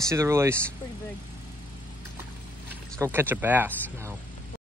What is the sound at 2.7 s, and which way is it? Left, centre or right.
Speech, centre.